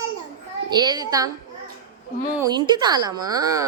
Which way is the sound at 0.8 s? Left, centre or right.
Centre.